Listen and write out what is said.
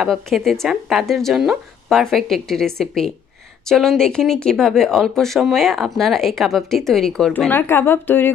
কাবাব খেতে চান তাদের জন্য পারফেক্ট একটি রেসিপি। চলুন দেখিনি কিভাবে অল্প সময়ে আপনারা এই কাবাবটি তৈরি করবেন। টুনার কাবাব তৈরি।